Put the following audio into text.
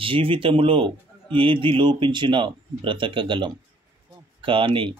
జీవితంలో ఏది లోపించినా బ్రతకగలం, కానీ.